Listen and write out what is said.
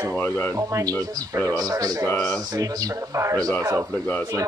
O my Jesus, forgive us our sins, save us from the fires of hell.